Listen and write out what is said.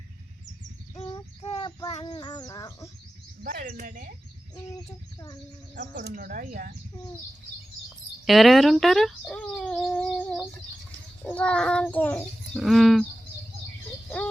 ఇంకా పన్నాను. ఉన్నాడే అక్కడున్నాడా అయ్యా? ఎవరెవరు ఉంటారు? బాగుంది.